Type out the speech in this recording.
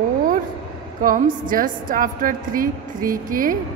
4 comes just after 3, 3 के।